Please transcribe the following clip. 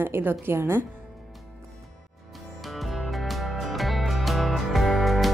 ഇതൊക്കെയാണ്.